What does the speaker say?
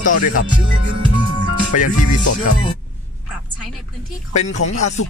ตอลด้วยครับ ไปยังทีวีสดครับ ปรับใช้ในพื้นที่ของ เป็นของอาซุ